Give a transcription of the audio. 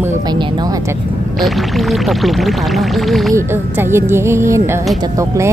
มือไปเนี่ยน้องอาจจะ ตกหลุมหรือเปล่าน้องเอ้ยใจเย็นๆจะตกแล้